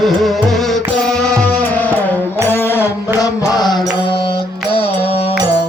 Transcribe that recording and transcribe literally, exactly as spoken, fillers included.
Om Brahmananda.